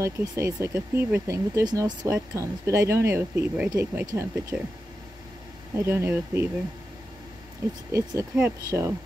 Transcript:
Like I say, it's like a fever thing, but there's no sweat comes. But I don't have a fever. I take my temperature. I don't have a fever. It's a crap show.